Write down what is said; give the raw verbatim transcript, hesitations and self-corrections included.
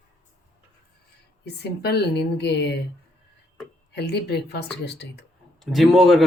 ಈ ಸಿಂಪಲ್ ನಿನಗೆ ಹೆಲ್ದಿ ಬ್ರೇಕ್ಫಾಸ್ಟ್ಗೆ ಅಷ್ಟೇ ಇದು. ಜಿಮ್ ಹೋಗೋರ್ಗೆ.